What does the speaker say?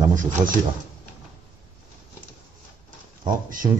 咱们数错器啊。好，星。